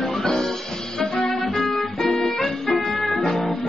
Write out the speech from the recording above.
(no speech)